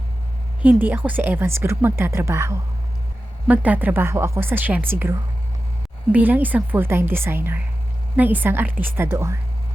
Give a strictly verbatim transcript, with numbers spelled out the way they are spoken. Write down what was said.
Hindi ako sa Evans Group magtatrabaho. Magtatrabaho ako sa Shemsi Group bilang isang full-time designer ng isang artista doon.